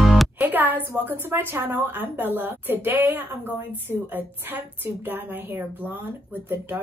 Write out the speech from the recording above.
Hey guys, welcome to my channel. I'm Bella. Today I'm going to attempt to dye my hair blonde with the